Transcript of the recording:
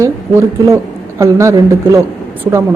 1 kilo அல்லனா 2 kilo Chudamani.